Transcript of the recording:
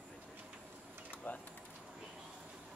What?